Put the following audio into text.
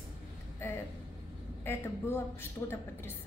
Это было что-то потрясающее.